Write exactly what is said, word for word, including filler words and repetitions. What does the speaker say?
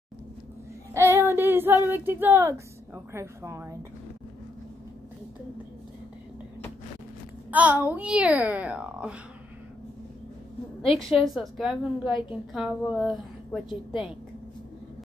Hey, on these how to make TikToks. Okay, fine. Oh yeah. Like, share, subscribe, and like, and comment what you think.